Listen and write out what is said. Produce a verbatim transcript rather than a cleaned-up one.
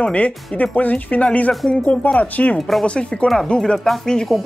E depois a gente finaliza com um comparativo. Para você que ficou na dúvida, tá afim de comprar